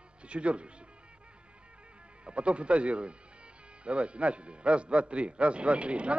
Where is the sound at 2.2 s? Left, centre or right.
Right.